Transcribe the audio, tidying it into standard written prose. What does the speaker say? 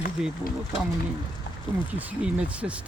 Людей було там, в тому числі і медсестри.